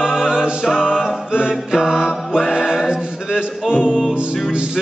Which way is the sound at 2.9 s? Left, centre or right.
Right.